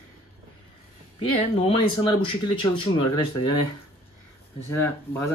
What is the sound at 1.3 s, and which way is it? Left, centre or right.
Speech, centre.